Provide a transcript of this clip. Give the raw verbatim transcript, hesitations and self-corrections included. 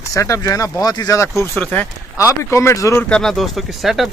Setup जो है ना बहुत ही ज़्यादा खूबसूरत है। आप भी कमेंट ज़रूर करना दोस्तों कि सेटअप।